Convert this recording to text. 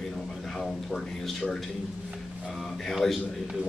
And how important he is to our team. Hallie's.